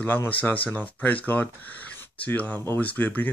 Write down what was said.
Lango's house, and I've praised God to always be obedient.